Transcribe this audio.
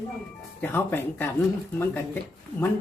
จะเฮาแป๋งกั๋น มันก็จะ มัน